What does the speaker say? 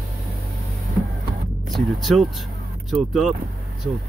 See the tilt, tilt up, tilt